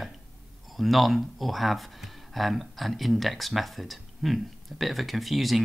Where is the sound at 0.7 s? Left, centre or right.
Centre.